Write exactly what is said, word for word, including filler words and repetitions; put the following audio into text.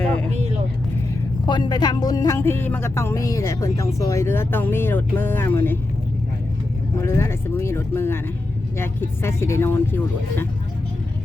มีรถ คนไปทำบุญทั้งทีมันก็ต้องมีแหละเพิ่นต้องซอยเรือต้องมีรถเมื่อมื้อนี้ บ่เรืออะไรสิบ่มีรถเมื่อนะอย่าคิดซะสิได้นอนคิวรถนะ